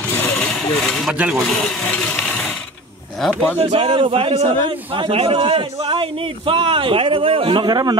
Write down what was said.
मजाले घोल्नु। बाहिर गयो, बाहिर गयो, बाहिर गयो। I need 5. बाहिर गयो। नगर।